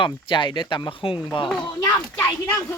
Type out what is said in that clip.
ย้อมใจด้วยตำบักหุ่งบ่ โอ้ ย้อมใจพี่น้อง